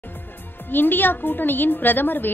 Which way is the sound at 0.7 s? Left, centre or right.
Left.